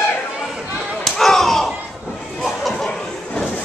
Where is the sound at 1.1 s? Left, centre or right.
Centre.